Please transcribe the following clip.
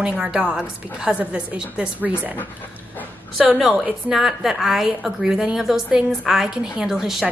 Owning our dogs because of this reason. So no, it's not that I agree with any of those things. I can handle his shedding.